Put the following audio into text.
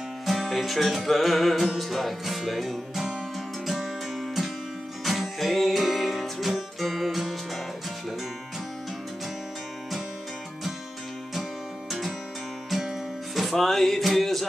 Hatred burns like a flame. Hatred burns like a flame. For 5 years.